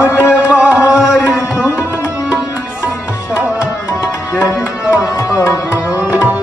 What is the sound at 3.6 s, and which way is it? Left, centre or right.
Tabla, left.